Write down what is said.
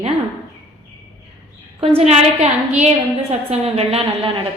கொஞ்ச நாளைக்கு அங்கேயே வந்து சத்சங்கங்கள்லாம் நல்லா நடக்கும்.